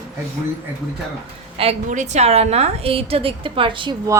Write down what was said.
1 ভরি 1 ভরি 4 আনা। 1 ভরি 4 আনা। এইটা দেখতে পারছি।